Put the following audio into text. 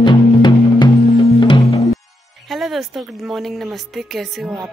Hello दोस्तों, good morning, नमस्ते। कैसे हो आप?